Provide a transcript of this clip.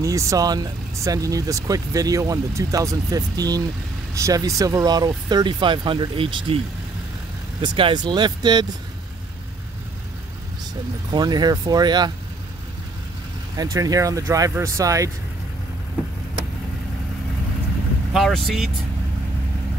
Nissan sending you this quick video on the 2015 Chevy Silverado 3500 HD. This guy's lifted. Set in the corner here for you. Entering here on the driver's side. Power seat.